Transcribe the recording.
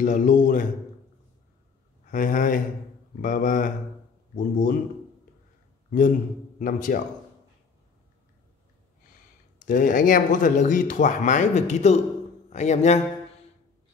Là lô này 22 33 44 nhân 5 triệu. Đấy, anh em có thể là ghi thoải mái về ký tự anh em nhé.